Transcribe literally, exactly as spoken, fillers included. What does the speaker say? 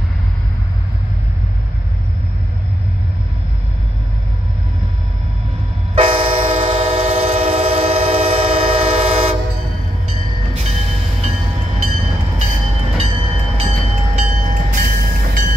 (no speech)